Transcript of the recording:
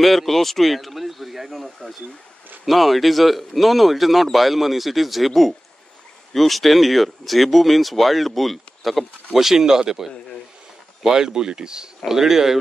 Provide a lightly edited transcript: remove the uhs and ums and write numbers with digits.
Somewhere close to it. मनीस भुरग्याक घेवन वचता अशी. No, it is a no, it is not बायल मनीस, it is zebu. You stand here. Zebu means wild bull. ताका वशिंड आहा ते पळय. Wild bull it is. Already I.